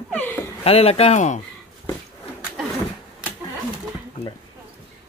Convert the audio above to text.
Jale la caja, mamá. Bueno.